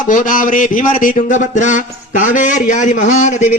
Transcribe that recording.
Godavari Bhimarathi Tungabhadra కావేర్యాది Mahanadi.